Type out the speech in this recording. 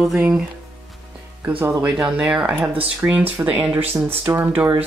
Clothing goes all the way down there. I have the screens for the Andersen Stormdoors